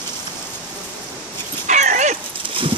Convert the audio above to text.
(no speech)